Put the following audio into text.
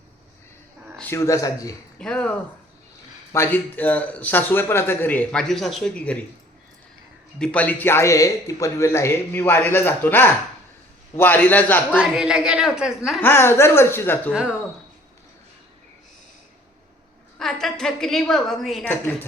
शिवदास आजी. हो. माझी सासूबाई पण आता घरी आहे. माझी सासू आहे की घरी. दीपालीची आई आहे, ती पनवेल आहे. मी वारीला जातो ना, वारीला जातो. वारीला गेला होतास ना? हा, दरवर्षी जातो. हो. आता थकली बाबा मी. थकली.